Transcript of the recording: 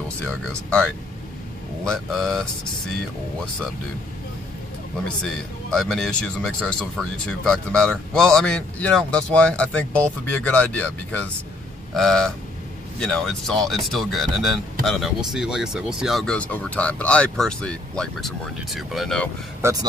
We'll see how it goes. All right, let us see what's up, dude. Let me see. I have many issues with Mixer. I still prefer YouTube. Fact of the matter. Well, I mean, you know, that's why I think both would be a good idea because, you know, it's still good. And then, I don't know, we'll see. Like I said, we'll see how it goes over time. But I personally like Mixer more than YouTube, but I know that's not.